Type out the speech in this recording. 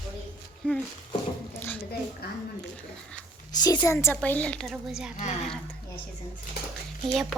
सीझनचा पहिला टरबूज आहे आपल्या घरात. या सीझनचं. हे.